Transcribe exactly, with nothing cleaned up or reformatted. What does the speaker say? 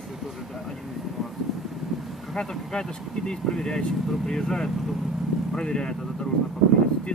Тоже это один из нюансов. Какая-то, какая-то, какие-то есть проверяющие, которые приезжают, потом проверяют это дорожное покрытие.